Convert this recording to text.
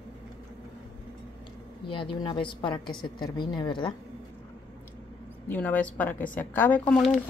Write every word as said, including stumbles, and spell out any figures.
Ya de una vez para que se termine, ¿verdad? De una vez para que se acabe, como les